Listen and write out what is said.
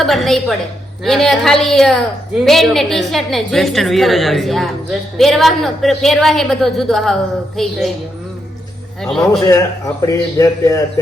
ખબર નહીં પડે એને, ખાલી પેન્ટ ને ટી શર્ટ ને jeans Western wear જ આવી ગયું. પહેરવા એ બધો જુદો હાવ થઈ ગયો. આમાં શું છે, આપણી બે.